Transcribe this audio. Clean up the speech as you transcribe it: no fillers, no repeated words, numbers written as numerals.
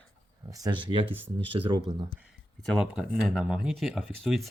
Все ж якісніше зроблено. І ця лапка не на магніті, а фіксується.